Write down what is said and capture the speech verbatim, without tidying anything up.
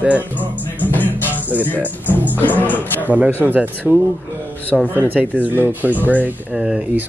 That. Look at that. My next one's at two, so I'm finna take this little quick break and eat.